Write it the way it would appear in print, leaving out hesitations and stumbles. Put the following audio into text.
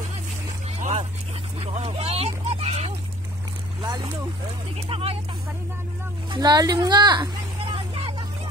Lalim no. Lalim nga.